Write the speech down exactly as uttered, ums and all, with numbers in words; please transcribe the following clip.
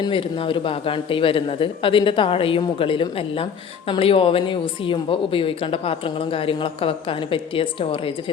വരുന്ന ഒരു ഭാഗമാണ് ഈ വരുന്നത്. അതിന്റെ താഴെയും മുകളിലും എല്ലാം നമ്മൾ ഈ ഓവൻ യൂസ് ചെയ്യുമ്പോൾ ഉപയോഗിക്കേണ്ട പാത്രങ്ങളും കാര്യങ്ങളൊക്കെ വെക്കാൻ പറ്റിയ സ്റ്റോറേജ്.